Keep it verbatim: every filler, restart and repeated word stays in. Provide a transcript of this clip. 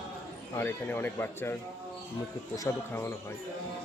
আর এখানে অনেক বাচ্চার মুখে প্রসাদও খাওয়ানো হয়।